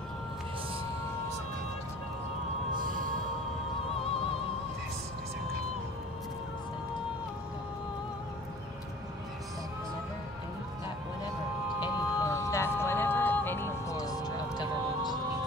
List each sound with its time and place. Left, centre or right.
2.7 s music: right
11.8 s vehicle: centre